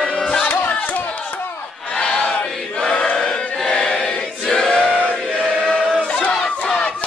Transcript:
Happy birthday to you.